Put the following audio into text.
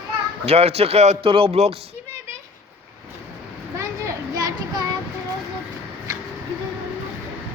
Gerçek hayatta Roblox. Bence gerçek hayatta Roblox güzel olmaz.